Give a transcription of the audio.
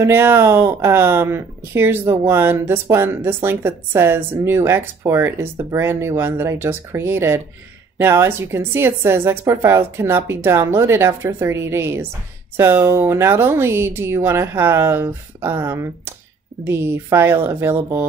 Now, here's the one, this link that says new export is the brand new one that I just created. Now, as you can see, it says export files cannot be downloaded after 30 days. So not only do you want to have the file available